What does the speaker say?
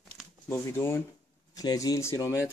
بوفيدون، فلاجيل، سيرومات.